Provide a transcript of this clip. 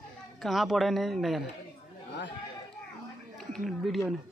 कहाँ पड़े नहीं, नहीं जाना। वीडियो ने।